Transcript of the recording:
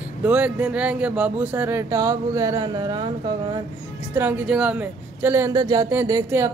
दो एक दिन रहेंगे बाबूसर टॉप वगैरह, नारान कागान, इस तरह की जगह में। चले अंदर जाते हैं, देखते हैं।